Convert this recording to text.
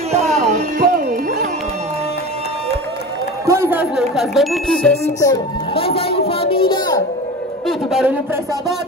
Porra! Coisas loucas, vamos que vamos então. Mas aí, família, muito barulho pra essa batalha.